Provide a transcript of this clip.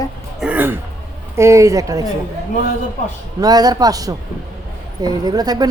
এই যে একটা দেখছি। 9500। 9500। এই যেগুলো থাকবে।